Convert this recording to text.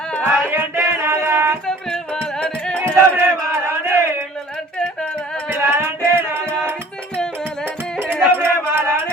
భార్య అంటే నాదా. గింత ప్రేమలానే. గింత ప్రేమలానే. పిల్లలంటే నాదా. పిల్లలంటే నాదా. గింత ప్రేమలానే. గింత ప్రేమలానే.